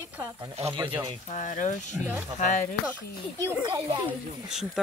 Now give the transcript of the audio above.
Он ест змей. Хороший, хороший. И уколяет.